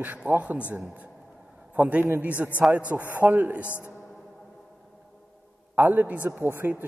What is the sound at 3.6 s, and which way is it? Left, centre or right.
Speech, left.